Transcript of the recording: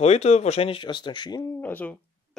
Heute wahrscheinlich erst erschienen, also.